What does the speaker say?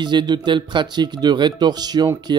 De telles pratiques de rétorsion qui